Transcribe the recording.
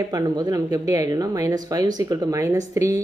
பண்ணும்போது நமக்கு எப்படி ஆகிடும்னா, -5 equal to -3.